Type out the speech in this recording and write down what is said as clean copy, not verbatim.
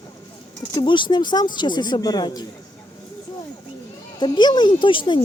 Так ты будешь с ним сам сейчас и собирать? Да белый точно.